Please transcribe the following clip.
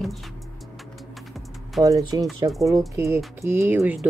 Olha, gente, já coloquei aqui os